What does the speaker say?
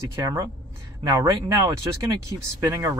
Camera. Now, right now, it's just going to keep spinning around.